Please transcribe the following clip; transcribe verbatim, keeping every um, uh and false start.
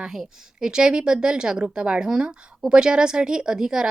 आहे. H I व्हीबद्दल जागरूकता वाढवणं, उपचारासाठी अधिकार.